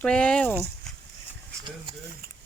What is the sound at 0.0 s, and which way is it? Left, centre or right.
Speech, centre.